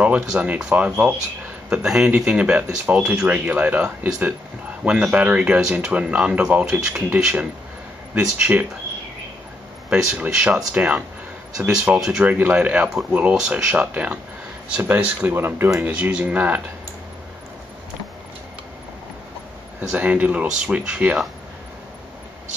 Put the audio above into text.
Because I need 5 volts. But the handy thing about this voltage regulator is that when the battery goes into an undervoltage condition, this chip basically shuts down. So this voltage regulator output will also shut down. So basically what I'm doing is using that as a handy little switch here.